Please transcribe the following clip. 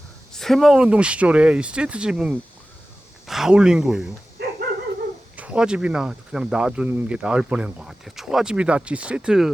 새마을운동 시절에 이 세트 지붕 다 올린 거예요. 초가집이나 그냥 놔둔 게 나을 뻔한 것 같아요. 초가집이 낫지 세트.